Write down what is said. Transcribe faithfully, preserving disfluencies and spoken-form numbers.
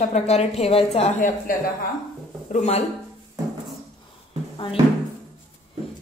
अशा प्रकारे ठेवायचा आहे आपल्याला हा रुमाल आणि.